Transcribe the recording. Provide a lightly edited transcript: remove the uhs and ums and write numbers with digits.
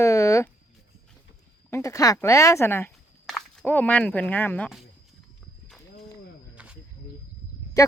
อ มันก็คักแล้วซะนะ โอ้ มันเพิ่นงามเนาะ เจ้า